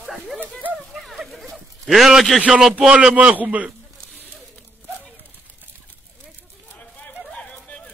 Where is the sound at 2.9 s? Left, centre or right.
Right.